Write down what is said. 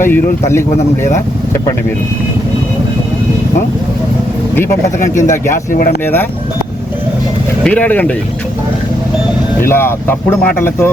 ఈరోజు తల్లికి వందనం లేదా చెప్పండి మీరు? దీపం పథకం కింద గ్యాస్లు ఇవ్వడం లేదా? మీరు అడగండి. ఇలా తప్పుడు మాటలతో.